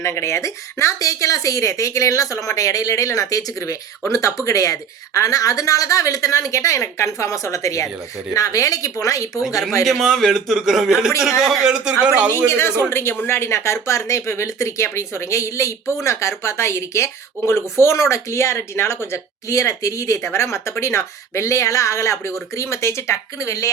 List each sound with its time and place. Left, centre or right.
0.0 s speech: left
9.8 s a man's voice: centre
12.5 s speech: left